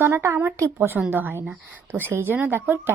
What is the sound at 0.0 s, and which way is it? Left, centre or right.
A woman's voice, right.